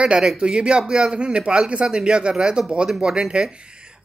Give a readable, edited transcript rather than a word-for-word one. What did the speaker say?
Direct. तो ये भी आपको याद रखना, नेपाल के साथ इंडिया कर रहा है तो बहुत इंपॉर्टेंट है।